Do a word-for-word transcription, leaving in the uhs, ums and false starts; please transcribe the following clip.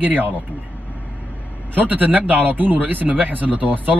جري على طول. شرطه النجدة على طول ورئيس المباحث اللي توصلوا.